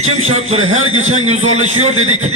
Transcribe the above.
Geçim şartları her geçen gün zorlaşıyor dedik.